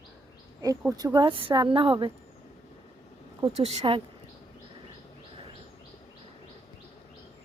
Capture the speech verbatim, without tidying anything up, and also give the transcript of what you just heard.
এই কচু গাছ রান্না হবে, কচুর শাক।